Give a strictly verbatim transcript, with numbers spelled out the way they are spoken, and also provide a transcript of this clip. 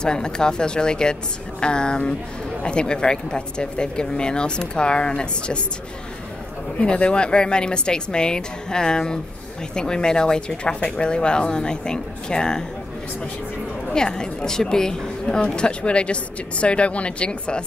Went, the car feels really good. Um, I think we're very competitive. They've given me an awesome car, and it's just, you know, there weren't very many mistakes made. Um, I think we made our way through traffic really well, and I think, uh, yeah, it should be, oh, touch wood, I just so don't want to jinx us.